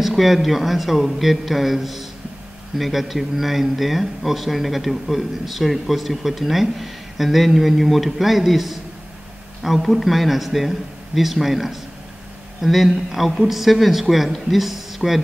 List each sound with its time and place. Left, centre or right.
0.0 s a man's voice: centre